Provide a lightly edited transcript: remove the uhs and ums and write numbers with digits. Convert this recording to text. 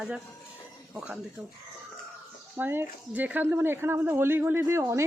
যাক ওখান থেকেও, মানে যেখান থেকে, মানে এখানে আমাদের অলি গলি দিয়ে অনেক।